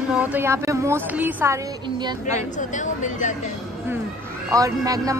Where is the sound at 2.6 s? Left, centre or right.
Left.